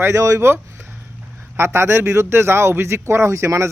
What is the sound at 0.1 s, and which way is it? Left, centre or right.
Speech, right.